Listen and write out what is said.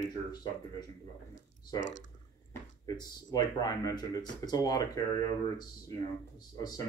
Major subdivision development. So it's like Brian mentioned, it's a lot of carryover. It's, you know, a similar.